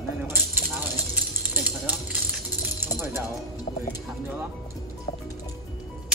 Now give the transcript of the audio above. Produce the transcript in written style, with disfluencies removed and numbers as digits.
咧，你可以打佢定佢咯，咁佢就會近咗咯。